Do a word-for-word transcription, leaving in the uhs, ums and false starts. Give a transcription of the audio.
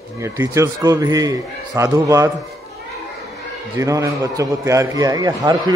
ये टीचर्स को भी साधुवाद जिन्होंने इन बच्चों को तैयार किया है। ये हर फील्ड।